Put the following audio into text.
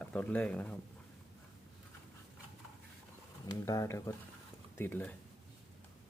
ตอนแรกนะครับ มันได้แล้วก็ ติดเลย